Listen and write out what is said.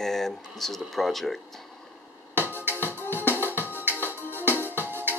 And this is the project.